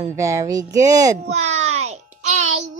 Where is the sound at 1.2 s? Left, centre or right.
Right.